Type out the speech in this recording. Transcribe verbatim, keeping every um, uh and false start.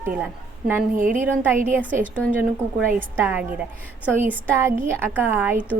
ನಾನು ಹೇಳಿರೋಂಥ ಐಡಿಯಾಸು ಎಷ್ಟೊಂದು ಜನಕ್ಕೂ ಕೂಡ ಇಷ್ಟ ಆಗಿದೆ. ಸೊ ಇಷ್ಟ ಆಗಿ ಅಕ್ಕ ಆಯಿತು.